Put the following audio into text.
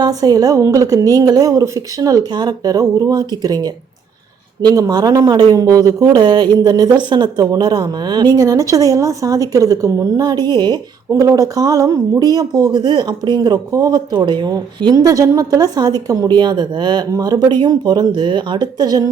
ஆசையில் உங்களுக்கு நீங்களே ஒரு ஃபிக்ஷனல் கேரக்டரை உருவாக்கிக்கிறீங்க. நீங்கள் மரணம் அடையும் போது கூட இந்த நிதர்சனத்தை உணராமல் நீங்கள் நினச்சதையெல்லாம் சாதிக்கிறதுக்கு முன்னாடியே உங்களோட காலம் முடிய போகுது அப்படிங்கிற கோபத்தோடையும், இந்த ஜென்மத்தில் சாதிக்க முடியாததை மறுபடியும் பிறந்து அடுத்த ஜென்ம.